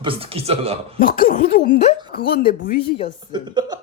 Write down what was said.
앞에서 끼잖아. 나 그런 적 없는데? 그건 내 무의식이었음.